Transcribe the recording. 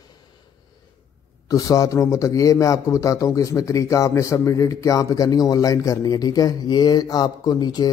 तो 7 नवंबर तक। ये मैं आपको बताता हूँ कि इसमें तरीका आपने सबमिटेड क्या पे करनी है, ऑनलाइन करनी है, ठीक है। ये आपको नीचे।